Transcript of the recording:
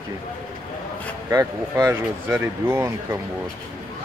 Как ухаживать за ребенком, вот.